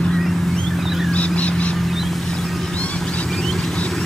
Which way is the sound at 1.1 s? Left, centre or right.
Left.